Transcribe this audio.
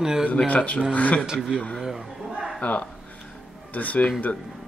Eine Klatsche. Eine Negativierung, ja. Ja. Deswegen,